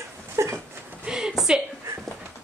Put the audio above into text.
Sit.